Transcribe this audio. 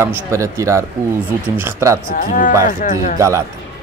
Vamos para tirar os últimos retratos aqui no bairro de Galata.